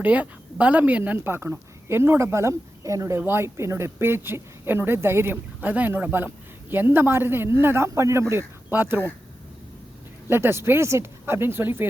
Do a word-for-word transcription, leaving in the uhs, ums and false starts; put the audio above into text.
பலம் என்னன்னு பார்க்கணும். என்னோட பலம் என்னுடைய வாய், என்னுடைய பேச்சு, என்னுடைய தைரியம், அதுதான் என்னோட பலம். எந்த மாதிரி என்ன தான் பண்ணிட முடியும் பார்த்துருவோம். Let us face it அப்படின்னு சொல்லி ஃபேஸ்.